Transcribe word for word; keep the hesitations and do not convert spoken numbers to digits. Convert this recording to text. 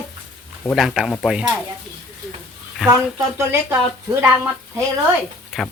โอ้ดังตักมาปล่อย ใช่ ตอนตอนตัวเล็กก็ถือดางมาเทเลย ครับ